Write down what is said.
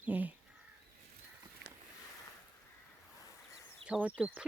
예. 저것도.